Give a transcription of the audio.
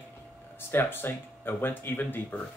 Step went even deeper.